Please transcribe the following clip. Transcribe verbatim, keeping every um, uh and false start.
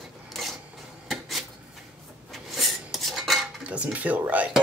It doesn't feel right.